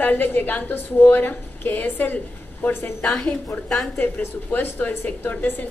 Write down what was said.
Estarle llegando su hora, que es el porcentaje importante de presupuesto del sector.